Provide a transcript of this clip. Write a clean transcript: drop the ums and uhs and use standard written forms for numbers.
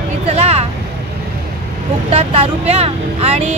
की चला फुकटात दारू प्या आणि.